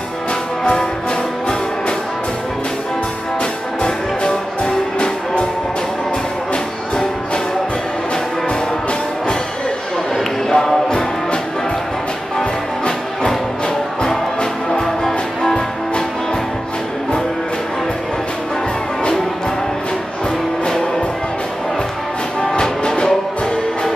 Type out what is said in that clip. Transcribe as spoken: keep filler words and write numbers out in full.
De los besos, de los chicos, sin saber eso de la vida, como pasa, se muere una ilusión. Solo.